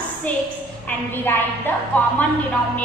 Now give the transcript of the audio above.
6, and we write the common denominator.